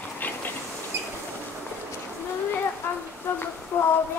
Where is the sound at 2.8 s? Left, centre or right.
Left.